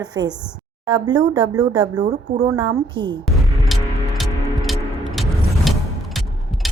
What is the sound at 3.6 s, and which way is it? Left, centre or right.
Music, centre.